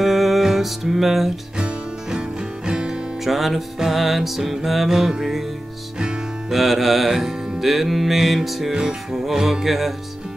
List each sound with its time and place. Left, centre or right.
0.0 s music: centre
2.0 s music: centre
3.3 s music: centre
6.5 s music: centre